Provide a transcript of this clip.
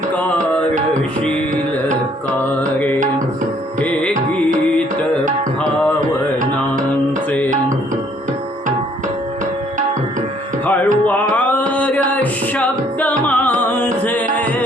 कारशील कारे हे गीत भावनांचे. हळुवार शब्द माझे.